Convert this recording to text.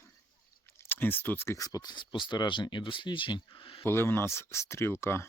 Інститутських спостережень і досліджень. Коли в нас стрілка